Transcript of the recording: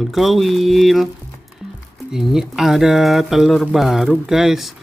Gowil. Ini ada telur baru guys.